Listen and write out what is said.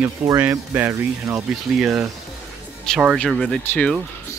A 4 amp battery and obviously a charger with it too.